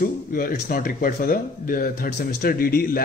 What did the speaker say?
It's not required for the third semester. DD.